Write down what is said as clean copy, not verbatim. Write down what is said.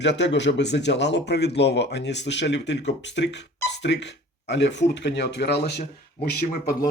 Dlatego, żeby zadziałało prawidłowo, a nie słyszeli tylko pstryk, pstryk, ale furtka nie otwierała się, musimy podłączyć.